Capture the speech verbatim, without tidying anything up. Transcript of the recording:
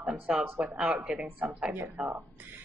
Themselves without getting some type Yeah. of help.